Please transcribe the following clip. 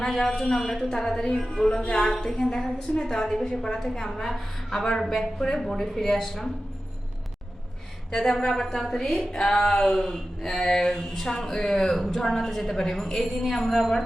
যাওয়ার জন্য আমরা একটু তাড়াতাড়ি বললাম যে আর তো এখানে দেখার কিছু নেই, তো আদিবাসী পাড়া থেকে আমরা আবার ব্যাক করে বোর্ডে ফিরে আসলাম, যাতে আমরা আবার তাড়াতাড়ি ঝর্ণাতে যেতে পারি। এবং এই দিনই আমরা আবার।